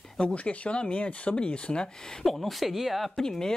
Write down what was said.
Alguns questionamentos sobre isso, né? Bom, não seria a primeira.